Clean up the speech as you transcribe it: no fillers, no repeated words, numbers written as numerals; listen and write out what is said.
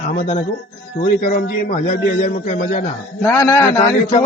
આમાં તને કહું, ચોરી કરવામાં જઈએ એમાં 1000 2000માં કઈ મજા ના આવે. ના ના, નાની.